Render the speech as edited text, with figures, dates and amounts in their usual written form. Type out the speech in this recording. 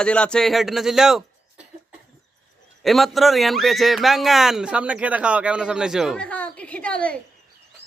যেগুলো আছে এই সাইডে চলে যাও। এইমাত্র রিহান পেয়েছে ব্যাঙ্গান। সামনে খেয়ে দেখাও কেমন সামনে এসো। খেতে হবে।